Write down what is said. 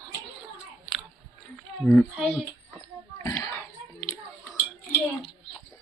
खायले.